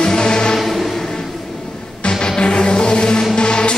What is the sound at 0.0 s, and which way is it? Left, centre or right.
Music, left.